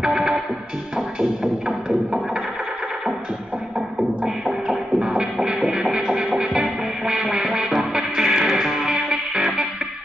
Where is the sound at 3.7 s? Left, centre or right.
Right.